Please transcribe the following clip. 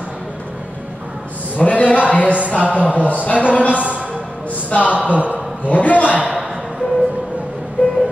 それでは、スタートの方したいと思います。スタート5秒前。